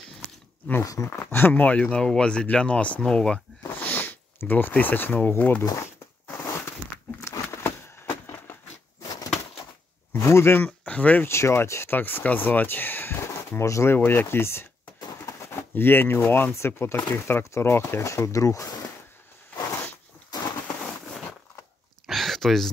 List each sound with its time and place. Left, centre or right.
0.8 s speech: left
1.2 s speech: left; by 3.3 s centre
3.6 s speech: left
6.3 s crushing: left
7.2 s a sound: left
9.0 s a sound: left
10.1 s speech: left
10.9 s speech: centre
11.2 s speech: left
15.0 s a sound: left
15.7 s speech: left
20.8 s a sound: centre